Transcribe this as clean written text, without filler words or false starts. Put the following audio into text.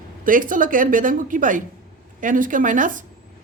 তো এক্স চলকের ভেদাঙ্ক কী পাই? N square minus.